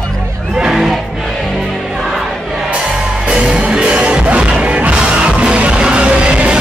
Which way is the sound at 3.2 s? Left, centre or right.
Centre.